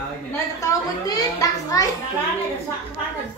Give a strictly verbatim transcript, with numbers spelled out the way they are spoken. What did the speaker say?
នៅកតោមួយទៀតដាក់ស្អី?